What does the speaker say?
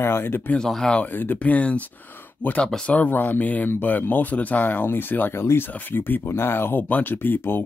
It depends what type of server I'm in, but most of the time I only see like at least a few people, not a whole bunch of people.